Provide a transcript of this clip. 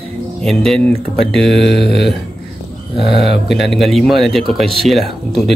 And then kepada berkenaan dengan lima, nanti aku akan share lah untuk the.